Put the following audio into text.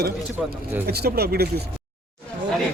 వచ్చేటప్పుడు ఆ వీడియో తీసుకో.